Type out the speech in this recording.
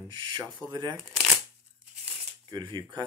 Shuffle the deck. Give it a few cuts.